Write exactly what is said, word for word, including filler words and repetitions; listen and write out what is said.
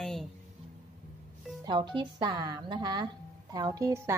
แถวที่สามนะคะแถวที่สาม